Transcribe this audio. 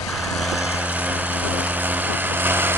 (no speech)